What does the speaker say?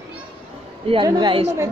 Ayan guys.